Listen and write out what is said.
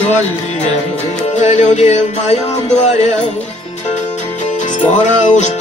Вольные люди в моем дворе. Скоро уж.